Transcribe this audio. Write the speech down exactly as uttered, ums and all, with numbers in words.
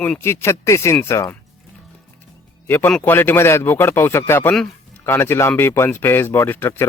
उंची छत्तीस इंच. हे पण क्वालिटीमध्ये आहेत बोकड. पाहू शकता आपण कानाची लांबी, पंच face, body structure.